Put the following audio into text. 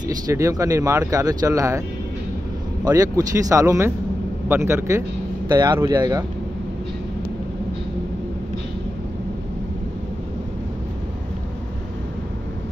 Stadium का निर्माण कार्य चल रहा है और ये कुछ ही सालों में बन करके तैयार हो जाएगा।